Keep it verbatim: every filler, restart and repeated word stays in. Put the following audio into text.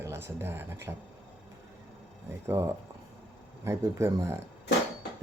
Lazada นะครับ นี่ก็ ให้เพื่อนๆมา